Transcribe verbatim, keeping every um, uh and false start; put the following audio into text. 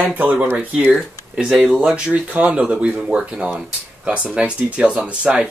Hand colored one right here is a luxury condo that we've been working on. Got some nice details on the side.